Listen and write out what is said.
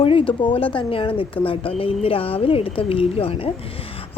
ഇതുപോലെ തന്നെയാണ് നിൽക്കുന്നത് കേട്ടോ. ഞാൻ ഇന്ന് രാവിലെ എടുത്ത വീഡിയോ ആണ്.